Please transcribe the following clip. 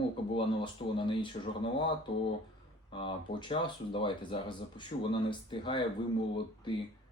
Молка була налаштована на інші жернова, то по часу, давайте зараз запущу, вона не встигає вимолоти.